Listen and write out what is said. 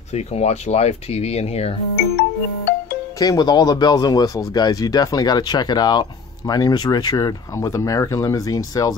So you can watch live TV in here. Came with all the bells and whistles, guys. You definitely got to check it out. My name is Richard. I'm with American Limousine Sales.